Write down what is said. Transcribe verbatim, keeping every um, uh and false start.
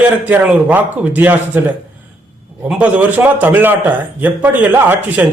ஆயிரத்தி இரநூறு வாக்கு வித்தியாசத்தில் ஒன்பது வருஷமா தமிழ்நாட்டை எப்படியெல்லாம் ஆட்சி செஞ்ச.